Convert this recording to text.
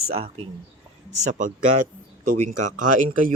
Sa akin, sapagkat tuwing kakain kayo.